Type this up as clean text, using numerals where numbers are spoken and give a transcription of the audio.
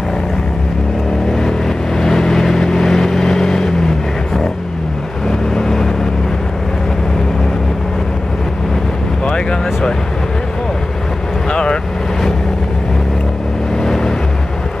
Why are you going this way? Alright.